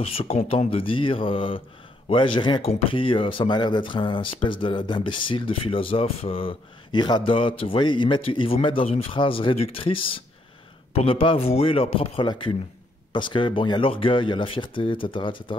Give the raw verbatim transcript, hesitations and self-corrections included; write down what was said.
Se contentent de dire euh, ouais, j'ai rien compris, euh, ça m'a l'air d'être un espèce d'imbécile, de philosophe, euh, il radote. Vous voyez, ils mettent, ils vous mettent dans une phrase réductrice pour ne pas avouer leurs propres lacunes. Parce que, bon, il y a l'orgueil, il y a la fierté, et cetera, et cetera.